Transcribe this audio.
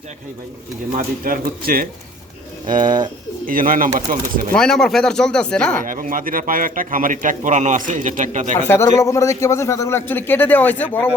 দেখাই ভাই, এই যে মাদিটার হচ্ছে এই যে 9 নাম্বার চলতেছে ভাই। 9 নাম্বার ফেদার চলতেছে না? জি ভাই, এবং মাদিটার পায়েও একটা খামারি ট্যাগ পরানো আছে, এই যে ট্যাগটা দেখা আর ফেদারগুলো বন্ধুরা দেখতে পাচ্ছেন, ফেদারগুলো অ্যাকচুয়ালি কেটে দেওয়া হয়েছে, বড়।